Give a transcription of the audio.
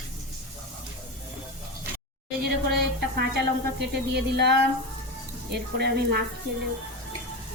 জিরে করে একটা কাঁচা লঙ্কা কেটে দিয়ে দিলাম। এরপরে আমি মাখিয়ে নেব।